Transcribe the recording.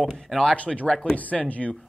and I'll actually directly send you